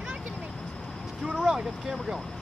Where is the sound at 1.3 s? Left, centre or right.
Centre.